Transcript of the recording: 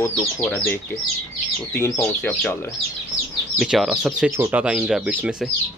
बहुत दुख हो रहा है देख के। तो 3 पाँव से अब चल रहा है बेचारा, सबसे छोटा था इन रैबिट्स में से।